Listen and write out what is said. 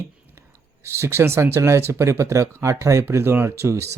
शिक्षण संचालनालयाचे परिपत्रक 18 एप्रिल 2024.